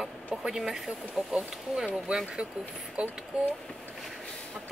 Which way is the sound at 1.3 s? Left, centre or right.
Centre.